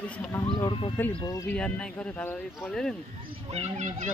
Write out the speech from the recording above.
ସାମାନ ଲୋଡ଼ କରିଦେଲି। ବୋଉ ବି ୟାର ନାହିଁ ଘରେ, ବାବା ବି ପଳେଇଲେଣି। ତେଣୁ ନିଜର।